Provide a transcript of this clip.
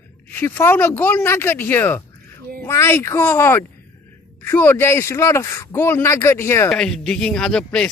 She found a gold nugget here. Yes. My God. Sure, there is a lot of gold nugget here. Guys digging other place.